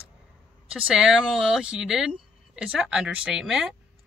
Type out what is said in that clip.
To say I'm a little heated is an understatement.